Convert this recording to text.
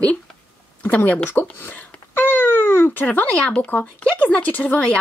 Temu jabłuszku. Czerwone jabłko. Jakie znacie czerwone jabłko?